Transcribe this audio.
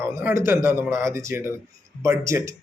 അടുത്ത എന്താ നമ്മൾ ആദ്യം ചെയ്യേണ്ടത്? ബഡ്ജറ്റ്.